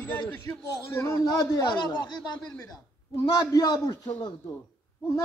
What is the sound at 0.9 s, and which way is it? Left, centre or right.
Speech, left.